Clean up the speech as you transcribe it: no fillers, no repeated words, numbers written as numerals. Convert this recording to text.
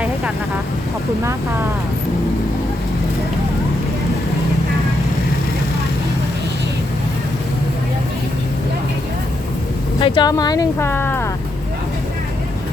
ให้กันนะคะ ขอบคุณมากค่ะ ไข่จอไม้หนึ่งค่ะ